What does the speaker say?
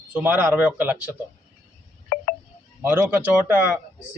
సుమారు 61 లక్షతో. మరొక చోట.